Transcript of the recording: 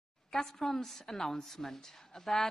Gazprom's announcement that